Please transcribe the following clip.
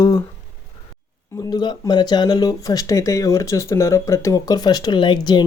ముందుగా మన channel first అయితే ఎవరు చూస్తున్నారో ప్రతి ఒక్కరు ఫస్ట్ లైక్ చేయండి.